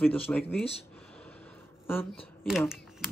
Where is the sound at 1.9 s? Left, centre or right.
Centre.